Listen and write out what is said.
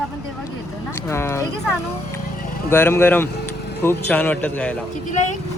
आपण तेव्हा घेतो ना. हा. हे घे सानू. गरम गरम खूप छान वाटतात खायला. कितीला एक?